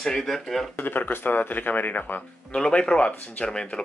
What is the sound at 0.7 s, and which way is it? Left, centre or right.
Speech, left.